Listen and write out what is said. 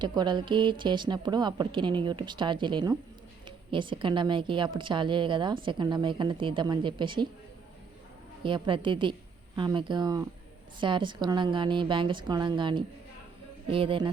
కోడలికి చేసినప్పుడు అప్పటికి నేను యూట్యూబ్ స్టార్ట్ చేయలేను. ఏ సెకండ్ అమ్మాయికి అప్పుడు చాలే కదా, సెకండ్ అమ్మాయి కన్నా తీద్దామని చెప్పేసి ఇక ప్రతిదీ ఆమెకు శారీస్ కొనడం కానీ, బ్యాంగిల్స్ కొనడం కానీ ఏదైనా.